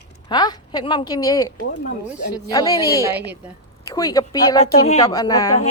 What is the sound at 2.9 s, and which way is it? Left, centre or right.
Speech, centre.